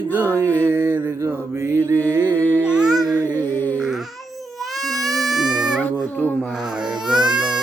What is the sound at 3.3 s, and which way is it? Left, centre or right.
Humming, left.